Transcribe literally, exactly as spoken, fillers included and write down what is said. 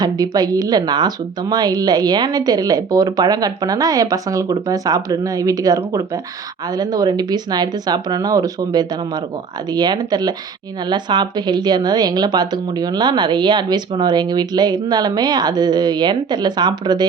கண்டிப்பாக இல்லை, நான் சுத்தமாக இல்லை. ஏன்னே தெரியல. இப்போ ஒரு பழம் கட் பண்ணேன்னா என் பசங்களுக்கு கொடுப்பேன் சாப்பிடுன்னு, வீட்டுக்காருக்கும் கொடுப்பேன். அதுலேருந்து ஒரு ரெண்டு பீஸ் நான் எடுத்து சாப்பிட்றேன்னா ஒரு சோம்பேறித்தனமாக இருக்கும். அது ஏன்னு தெரில. நீ நல்லா சாப்பிட்டு ஹெல்த்தியாக இருந்தால் தான் எங்களை பார்த்துக்க முடியும்லாம் நிறைய அட்வைஸ் பண்ணுவார் எங்கள் வீட்டில். இருந்தாலுமே அது ஏன்னு தெரில, சாப்பிட்றதே.